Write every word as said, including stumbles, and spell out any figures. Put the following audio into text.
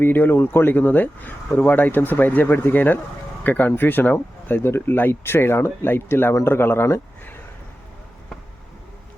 വീഡിയോയിൽ ഉൾക്കൊള്ളിക്കുന്നത്. ഒരുപാട് ഐറ്റംസ് പരിചയപ്പെടുത്തി കഴിഞ്ഞാൽ ഒക്കെ കൺഫ്യൂഷൻ ആവും. ഇതൊരു ലൈറ്റ് ഷെയ്ഡാണ്, ലൈറ്റ് ലാവൻഡർ കളറാണ്.